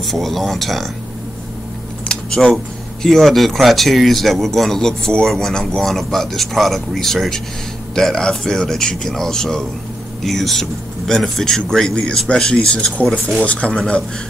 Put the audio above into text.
For a long time. So here are the criteria that we're going to look for when I'm going about this product research that I feel that you can also use to benefit you greatly, especially since quarter four is coming up.